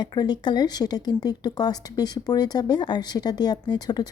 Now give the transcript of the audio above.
Acrylic colour, সেটা কিন্তু একটু কস্ট বেশি পড়ে যাবে। আর সেটা দিয়ে আপনি ছোট